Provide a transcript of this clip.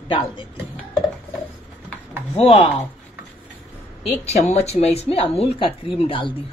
डाल देती हूँ। वाह, एक चम्मच मैं इसमें अमूल का क्रीम डाल दी।